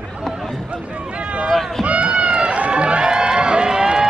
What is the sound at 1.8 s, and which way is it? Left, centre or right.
Run, right.